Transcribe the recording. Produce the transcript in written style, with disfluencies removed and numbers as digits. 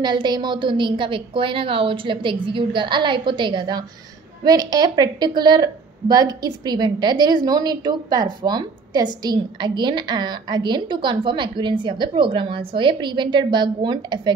వెళ్తే ఏమవుతుంది, ఇంకా అవి ఎక్కువైనా కావచ్చు, లేకపోతే ఎగ్జిక్యూట్ కాదు, అలా అయిపోతాయి కదా. When a particular bug is prevented, there is no need to perform testing again to confirm accuracy of the program. Also, a prevented bug won't affect.